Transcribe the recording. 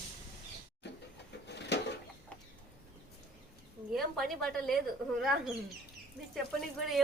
ఏం పని బట్ట లేదు రా. మీకు చెప్పనీకి కూడా.